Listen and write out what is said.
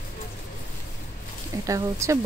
এটা হচ্ছে।